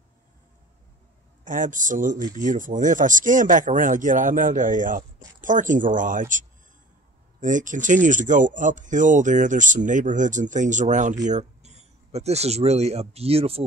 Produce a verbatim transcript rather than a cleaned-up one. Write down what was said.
Absolutely beautiful. And then if I scan back around again, I'm at a uh, parking garage. And it continues to go uphill there. There's some neighborhoods and things around here. But this is really a beautiful,